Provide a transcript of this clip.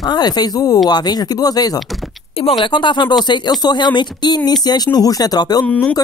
Ah, ele fez o Avenger aqui duas vezes, ó. E bom, galera, como eu tava falando pra vocês, eu sou realmente iniciante no Rust, né, tropa? Eu nunca